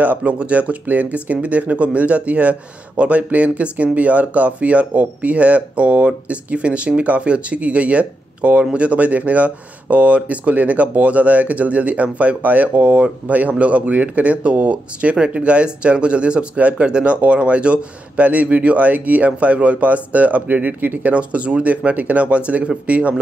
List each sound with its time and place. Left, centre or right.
0.0 s speech: right